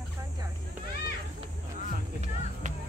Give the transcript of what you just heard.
三角形的。三个角。